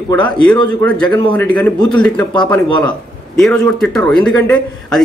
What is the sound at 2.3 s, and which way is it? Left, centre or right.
Speech, centre.